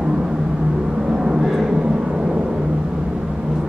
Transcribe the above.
(no speech)